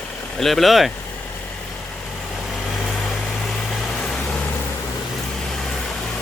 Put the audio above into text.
ไปเลยไปเลย